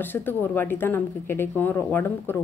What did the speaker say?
வருஷத்துக்கு ஒரு வாட்டி தான் நமக்கு கிடைக்கும். உடம்புக்கு.